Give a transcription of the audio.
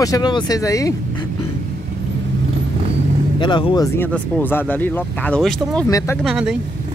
Mostrei pra vocês aí aquela ruazinha das pousadas ali, lotada. Hoje tá um movimento tá grande, hein?